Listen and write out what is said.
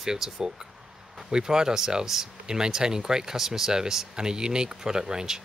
Field to Fork. We pride ourselves in maintaining great customer service and a unique product range.